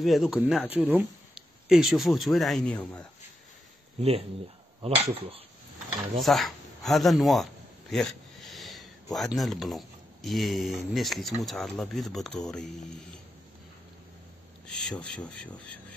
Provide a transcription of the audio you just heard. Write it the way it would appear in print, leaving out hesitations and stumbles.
هذوك نعتوا لهم إيه، شوفوه تويل عينيهم هذا. مليح مليح، روح شوف الآخر هذا. صح، هذا ال noir يا أخي، وعندنا ال blanc. يا الناس اللي تموت على الأبيض بال doré. شوف شوف شوف شوف.